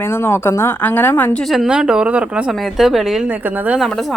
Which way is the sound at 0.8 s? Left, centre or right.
Left.